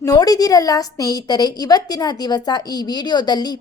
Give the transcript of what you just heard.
ನೋಡಿದಿರಲ್ಲ ಸ್ನೇಹಿತರೆ, ಇವತ್ತಿನ ದಿವಸ ಈ ವಿಡಿಯೋದಲ್ಲಿ.